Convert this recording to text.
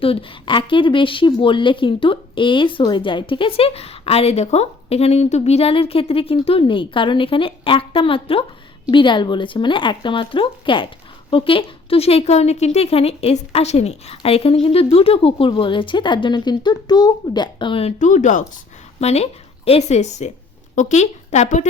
তো একের বেশি বললে কিন্তু এস হয়ে যায়, ঠিক আছে? আর এ দেখো, এখানে কিন্তু বিড়ালের ক্ষেত্রে কিন্তু নেই, কারণ এখানে একটা মাত্র বিড়াল বলেছে, মানে একটা মাত্র ক্যাট। ওকে, তো সেই কারণে কিন্তু এখানে এস আসেনি। আর এখানে কিন্তু দুটো কুকুর বলেছে, তার জন্য কিন্তু two two dogs, মানে এস এসছে। ওকে, তারপর।